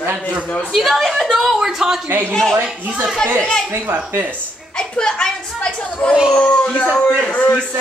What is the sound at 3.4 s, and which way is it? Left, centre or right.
Speech, left.